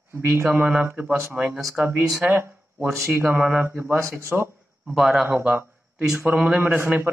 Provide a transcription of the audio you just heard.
B का मान आपके पास माइनस का 20 है और सी का मान आपके पास 112 होगा। तो इस फॉर्मूले में रखने पर।